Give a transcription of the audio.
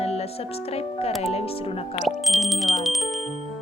Subscribe करायला विसरू नका. धन्यवाद.